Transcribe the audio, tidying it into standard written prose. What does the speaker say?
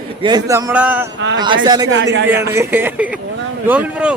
Guys, നമ്മുടെ ആശാനൊക്കെ വന്നിരിക്കുകയാണ്. Gokul bro.